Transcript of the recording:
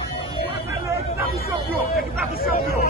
Bwa kale, ekip la tou chanpyon, ekip la tou chanpyon.